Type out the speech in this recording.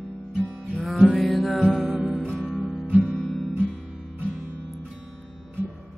Marina.